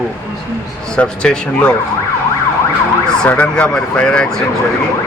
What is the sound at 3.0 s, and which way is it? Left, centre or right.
Speech, centre.